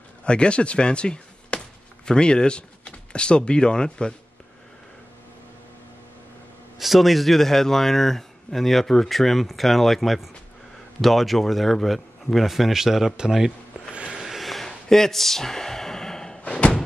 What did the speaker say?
I guess it's fancy. For me it is. I still beat on it, but still needs to do the headliner and the upper trim, kind of like my Dodge over there, but I'm going to finish that up tonight. It's